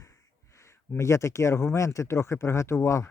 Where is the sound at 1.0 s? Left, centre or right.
Left.